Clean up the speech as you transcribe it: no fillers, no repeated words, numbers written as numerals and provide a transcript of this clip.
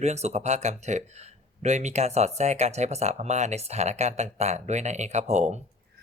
รื่องสุขภาพกันเถอะ โดยมีการสอดแทรกการใช้ภาษาพม่าในสถานการณ์ต่างๆ ด้วยนั่นเองครับผม